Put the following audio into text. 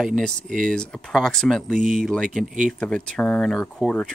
Tightness is approximately like an eighth of a turn or a quarter